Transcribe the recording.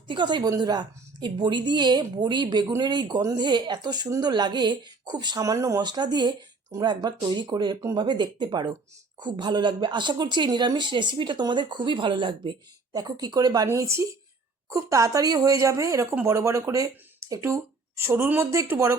সত্যি কথাই বন্ধুরা, এই বড়ি দিয়ে, বড়ি বেগুনের এই গন্ধে এত সুন্দর লাগে, খুব সামান্য মশলা দিয়ে তোমরা একবার তৈরি করে এরকমভাবে দেখতে পারো, খুব ভালো লাগবে। আশা করছি এই নিরামিষ রেসিপিটা তোমাদের খুবই ভালো লাগবে। দেখো কি করে বানিয়েছি, খুব তাড়াতাড়ি হয়ে যাবে। এরকম বড় বড় করে একটু সরুর মধ্যে একটু বড়।